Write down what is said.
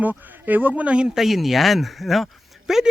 Mo, eh wag mo nang hintayin yan, no? Pwede.